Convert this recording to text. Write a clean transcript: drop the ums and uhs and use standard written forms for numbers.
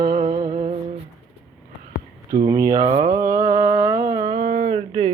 তুমি আর।